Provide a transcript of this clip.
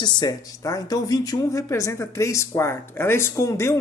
7, tá? Então, 21 representa 3 quartos. Ela escondeu.